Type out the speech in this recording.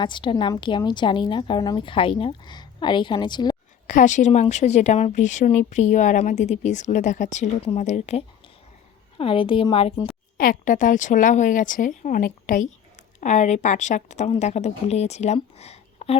মাছটার নাম কি আমি জানি না, কারণ আমি খাই না। আর এখানে ছিল খাসির মাংস, যেটা আমার ভীষণই প্রিয়। আর আমার দিদি পিসগুলো দেখাচ্ছিল তোমাদেরকে। আর এদিকে মার কিন্তু একটা তাল ছোলা হয়ে গেছে অনেকটাই। আর এই পাট শাকটা তখন দেখাতে ভুলে গেছিলাম। আর।